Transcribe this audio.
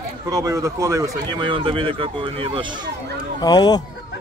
Probaju da hodaju sa njima i onda vide kako nije baš. A ovo?